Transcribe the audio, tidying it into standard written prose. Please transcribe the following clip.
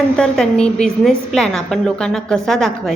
नंतर त्यांनी business plan आपण लोकांना कसा दाखवायचा.